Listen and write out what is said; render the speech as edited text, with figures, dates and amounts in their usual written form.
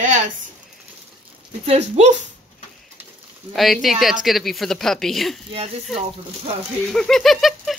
Yes. It says woof. I think that's going to be for the puppy. Yeah, this is all for the puppy.